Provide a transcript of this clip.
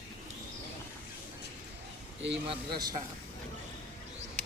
এই মাদ্রাসা।